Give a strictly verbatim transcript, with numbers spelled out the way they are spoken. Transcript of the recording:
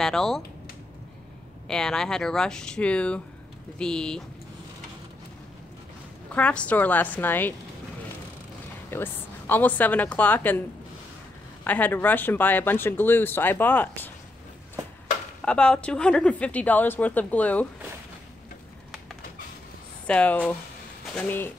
Metal, and I had to rush to the craft store last night. It was almost seven o'clock and I had to rush and buy a bunch of glue, so I bought about two hundred fifty dollars worth of glue. So let me